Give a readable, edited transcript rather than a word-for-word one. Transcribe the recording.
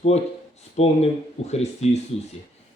Господь сповнив у Христі Ісусі.